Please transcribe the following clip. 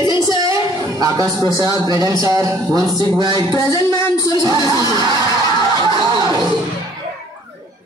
Present, sir. Akash Prasad. Present, sir. One Stick Right. Present, ma'am. Sir.